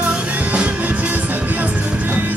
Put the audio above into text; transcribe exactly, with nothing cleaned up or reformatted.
Images of yesterday.